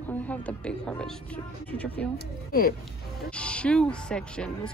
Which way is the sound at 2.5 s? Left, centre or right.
Left.